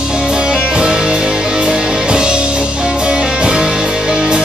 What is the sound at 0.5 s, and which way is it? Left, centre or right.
Music, right.